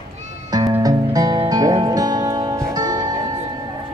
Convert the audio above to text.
Бен.